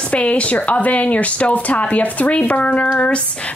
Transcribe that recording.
Space, your oven, your stovetop. You have 3 burners.